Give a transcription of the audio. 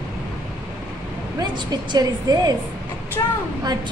Which picture is this? A drum. A